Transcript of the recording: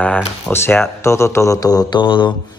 O sea, todo, todo, todo, todo.